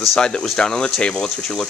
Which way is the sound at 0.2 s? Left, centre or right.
Centre.